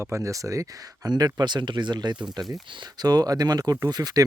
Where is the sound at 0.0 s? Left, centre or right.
Right.